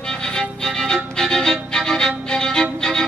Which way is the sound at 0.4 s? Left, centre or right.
Centre.